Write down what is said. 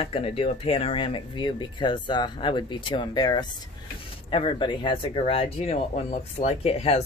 Not going to do a panoramic view because I would be too embarrassed. Everybody has a garage. You know what one looks like. It has